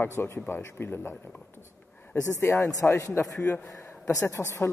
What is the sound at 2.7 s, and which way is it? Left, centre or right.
Speech, left.